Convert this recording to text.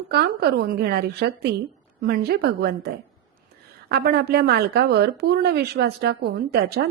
काम करून घेणारी शक्ती म्हणजे भगवंत आहे. आपण आपल्या मालकावर पूर्ण विश्वास टाकून त्याच्या